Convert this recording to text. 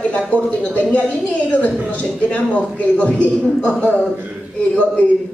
Que la Corte no tenía dinero, después nos enteramos que el gobierno, el